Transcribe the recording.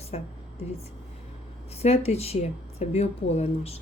Все, дивіться. Все тече. Це біополе наше.